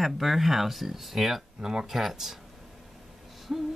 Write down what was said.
Have birdhouses. Yeah, no more cats.